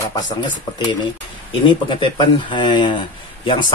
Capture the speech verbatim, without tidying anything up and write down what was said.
Pasangnya seperti ini. Ini pengetepan eh, yang